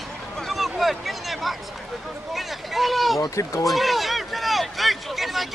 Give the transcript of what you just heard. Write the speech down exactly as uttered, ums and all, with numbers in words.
Come on, bird, get in there, Max. Get in there, get in there. Well, keep going. Get out, get in there.